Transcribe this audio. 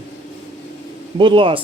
Будь ласка.